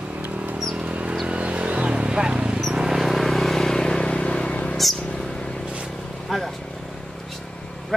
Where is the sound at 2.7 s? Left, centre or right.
Centre; by 4.7 s left.